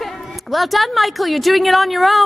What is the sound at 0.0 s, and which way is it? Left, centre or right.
A woman's voice, centre.